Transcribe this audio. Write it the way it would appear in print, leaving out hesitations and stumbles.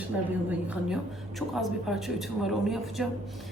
Bir yandan yıkanıyor. Çok az bir parça ütüm var, onu yapacağım.